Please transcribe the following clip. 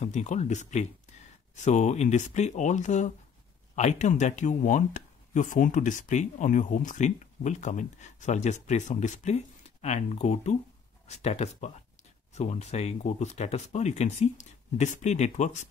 Something called display. So in display, all the item that you want your phone to display on your home screen will come in. So I'll just press on display and go to status bar. So once I go to status bar, you can see display network.